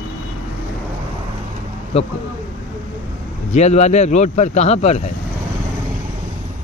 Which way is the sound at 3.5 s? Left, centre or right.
Left.